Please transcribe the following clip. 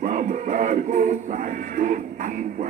About my body, pockets full of.